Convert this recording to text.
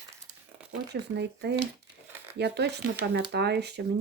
Хочу знайти, я точно пам'ятаю, що мені.